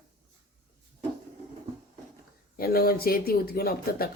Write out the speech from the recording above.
எண்ணெய் கொஞ்சம் சேர்த்தி ஊற்றிக்கணும். அப்போ தான்.